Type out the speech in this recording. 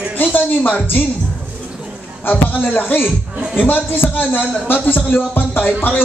Kita niyo yung margin. Napakalalaki. Yung margin sa kanan at margin sa kaliwa pantay, pareho.